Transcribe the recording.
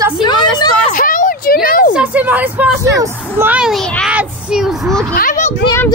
Sussy Among Us imposter. How would you know? You're the sussy Among Us imposter. She was smiling as she was looking. I vote Camden.